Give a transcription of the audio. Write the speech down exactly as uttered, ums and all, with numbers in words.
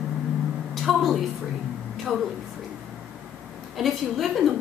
Totally free, totally free. And if you live in the